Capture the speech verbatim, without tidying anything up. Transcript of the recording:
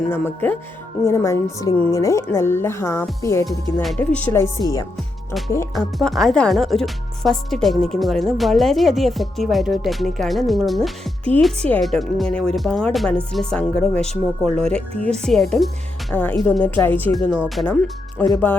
നമുക്ക് ഇങ്ങനെ മനസ്സിലിങ്ങനെ നല്ല ഹാപ്പി ആയിട്ടിരിക്കുന്നതായിട്ട് വിഷ്വലൈസ് ചെയ്യാം. ഓക്കെ, അപ്പോൾ അതാണ് ഒരു ഫസ്റ്റ് ടെക്നിക്ക് എന്ന് പറയുന്നത്. വളരെയധികം എഫക്റ്റീവായിട്ടൊരു ടെക്നിക്കാണ്. നിങ്ങളൊന്ന് തീർച്ചയായിട്ടും ഇങ്ങനെ ഒരുപാട് മനസ്സിൽ സങ്കടവും വിഷമമൊക്കെ ഉള്ളവർ തീർച്ചയായിട്ടും ഇതൊന്ന് ട്രൈ ചെയ്ത് നോക്കണം. ഒരുപാട്.